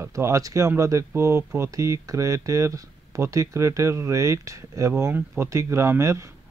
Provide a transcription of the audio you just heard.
তো আজকে আমরা দেখব প্রতি ক্রেটের রেট এবং প্রতি গ্রামের।